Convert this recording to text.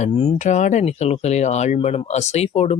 அன்றாட நிகழ்வுகளில் ஆழ்மனம் அசை போடும்.